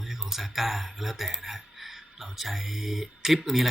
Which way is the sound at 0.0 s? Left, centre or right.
Centre.